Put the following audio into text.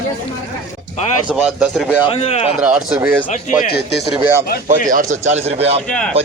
805, 10 रुपया, 15, 820, 25, 30 रुपया, 25, 840 रुपया.